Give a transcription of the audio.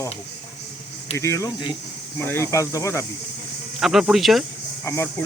হোক। এটি হলো মানে এই 5 দফা দাবি। আপনার পরিচয়? আমার।